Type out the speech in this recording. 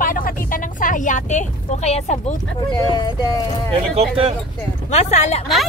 Paano ka tita ng sa yate o kaya sa boat? For the Helicopter? Masala,